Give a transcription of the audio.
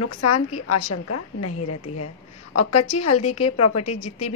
नुकसान की आशंका नहीं रहती है। और कच्ची हल्दी के प्रॉपर्टी जितनी भी।